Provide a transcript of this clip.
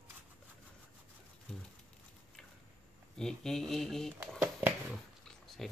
อีก อีก อีก อีก ใส่